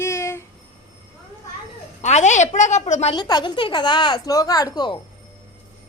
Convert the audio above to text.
అదే ఎప్పుడోకప్పుడు మళ్ళీ తగులుతాయి కదా, స్లోగా ఆడుకో.